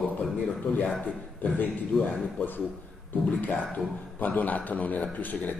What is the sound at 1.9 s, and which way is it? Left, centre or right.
Speech, centre.